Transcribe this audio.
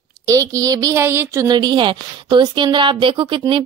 एक ये भी है, ये चुनरी है, तो इसके अंदर आप देखो कितनी।